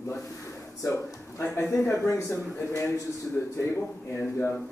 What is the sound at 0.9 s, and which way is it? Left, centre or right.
Speech, left.